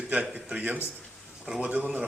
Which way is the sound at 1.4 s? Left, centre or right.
Centre.